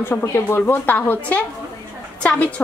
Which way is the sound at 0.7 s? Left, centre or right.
Left.